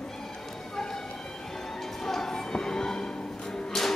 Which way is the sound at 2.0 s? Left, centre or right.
Centre.